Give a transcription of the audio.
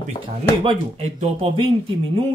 'O biccanno, guagliù, e dopo 20 minuti.